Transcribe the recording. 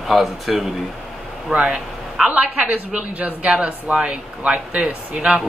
Positivity. Right. I like how this really just got us like this, you know?